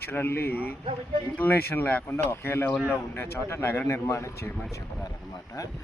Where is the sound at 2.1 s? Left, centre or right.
Left.